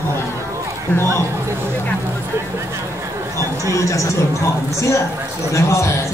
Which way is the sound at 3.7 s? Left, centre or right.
Left.